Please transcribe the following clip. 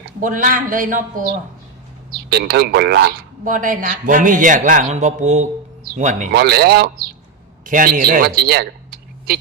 บนล่างเลยเนาะปู เป็นเทิงบนล่าง บ่ได้หนัก บ่มีแยกล่างมันบ่ปูงวดนี้ บ่แล้ว แค่นี้เลย ที่จริงว่าจะแยก ที่